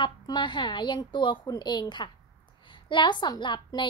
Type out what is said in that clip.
ลับมาหายังตัวคุณเองค่ะ แล้วสำหรับใน